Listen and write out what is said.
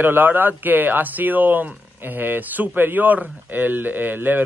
Pero la verdad que ha sido superior el.